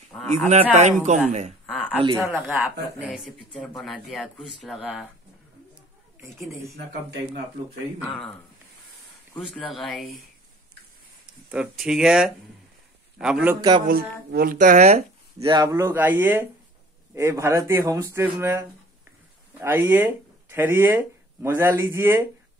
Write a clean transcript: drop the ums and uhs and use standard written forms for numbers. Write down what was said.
हाँ, अच्छा इतना टाइम कम में। हाँ, अच्छा लगा, आप लोग ने ऐसे पिक्चर बना दिया, खुश लगा, है कि नहीं? इतना कम टाइम में आप लोग सही में। हाँ, खुश लगा है। तो ठीक है, आप लोग का बोलता है जो आप लोग आइए, ये भारतीय होम स्टे में आइए, ठहरिए, मजा लीजिए।